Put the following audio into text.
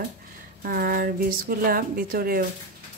আর বীজগুলা ভিতরেও।